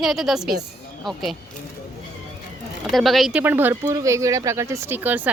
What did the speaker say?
ते 10 piece. Okay. तर बघा, इथे पण भरपूर वेगवेगळ्या प्रकारचे स्टिकर्स.